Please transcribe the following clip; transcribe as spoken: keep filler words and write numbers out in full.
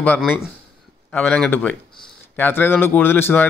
പറഞ്ഞ് അവനങ്ങോട്ട് പോയി. രാത്രി ആയതുകൊണ്ട് കൂടുതൽ വിശദമായിട്ട്.